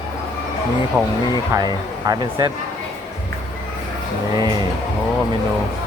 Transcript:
มีผงมีไข่ขายเป็นเซต นี่โอ้เมนู